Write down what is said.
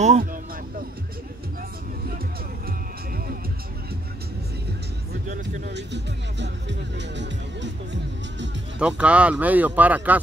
Toca al medio para acá.